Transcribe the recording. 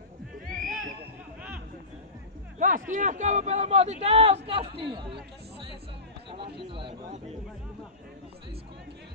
Casquinha, acaba, pelo amor de Deus, Casquinha!